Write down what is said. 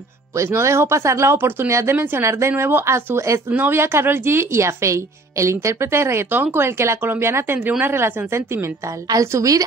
pues no dejó pasar la oportunidad de mencionar de nuevo a su exnovia Karol G y a Feid, el intérprete de reggaetón con el que la colombiana tendría una relación sentimental. Al subir